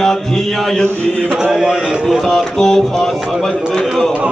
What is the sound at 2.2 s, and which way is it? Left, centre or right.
Speech, centre.